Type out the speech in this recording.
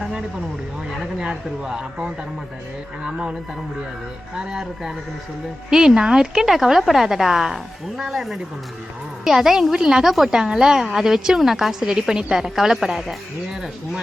என்னடி பண்ண முடியும்? எனக்குன்னு யார் தருவா? அப்பாவும் தர மாட்டாரு, எங்க அம்மாவாலும் தர முடியாது. வேற யார் இருக்கா எனக்கு, நீ சொல்லு. ஏய், நான் இருக்கேன்டா, கவலைப்படாதடா. உன்னால என்னடி பண்ண முடியும்? ஏய், அதான் எங்கள் வீட்டில் நகை போட்டாங்கல்ல, அதை வச்சு உனக்கு நான் காசு ரெடி பண்ணி தரேன், கவலைப்படாத. நீ வேற சும்மா.